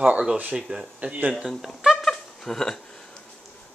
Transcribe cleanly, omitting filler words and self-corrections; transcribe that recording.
Part where I go shake that. Yeah.